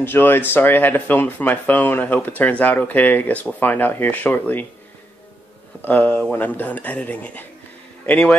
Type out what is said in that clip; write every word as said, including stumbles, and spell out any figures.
Enjoyed. Sorry I had to film it from my phone. I hope it turns out okay. I guess we'll find out here shortly uh, when I'm done editing it. Anyway.